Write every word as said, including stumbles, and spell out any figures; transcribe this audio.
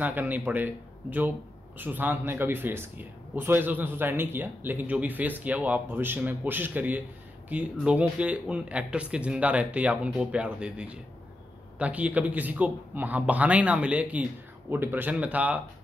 ना करनी पड़े जो सुशांत ने कभी फेस की है। उस वजह से उसने सुसाइड नहीं किया, लेकिन जो भी फेस किया वो आप भविष्य में कोशिश करिए कि लोगों के, उन एक्टर्स के ज़िंदा रहते ही आप उनको प्यार दे दीजिए, ताकि ये कभी किसी को बहाना ही ना मिले कि वो डिप्रेशन में था।